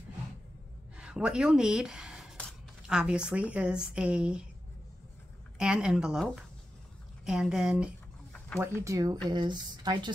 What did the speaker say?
What you'll need, obviously, is an envelope. And then what you do is I just